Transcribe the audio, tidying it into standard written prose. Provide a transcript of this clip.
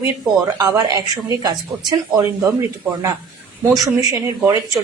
পর আবার একসঙ্গে কাজ করছেন অরিন্দম ঋতুপর্ণা। মৌসুমী সেনের বরের।